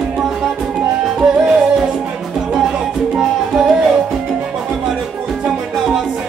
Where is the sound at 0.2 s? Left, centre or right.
Centre.